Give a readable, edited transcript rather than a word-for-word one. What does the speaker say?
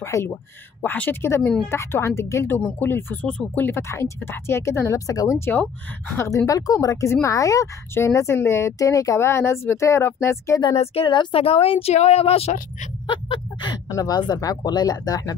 حلوة. وحشيت كده من تحت وعند الجلد ومن كل الفصوص وكل فتحه انت فتحتيها كده. أنا لابسه جوانتي اهو، واخدين بالكم، مركزين معايا عشان الناس اللي تنكه بقى، ناس بتقرف، ناس كده ناس كده، لابسه جوانتي اهو يا بشر. أنا بهزر معاكم والله، لا ده إحنا.